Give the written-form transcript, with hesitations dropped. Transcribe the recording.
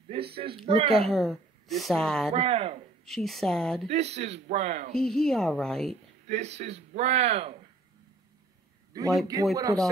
This is brown. Look at her. This is Sad. brown. She's sad. This is brown. He all right. This is brown. Do you get White boy put what I'm